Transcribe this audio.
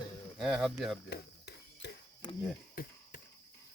হ্যাঁ, হাত দিয়ে, হাত দিয়ে, হাত দিয়ে।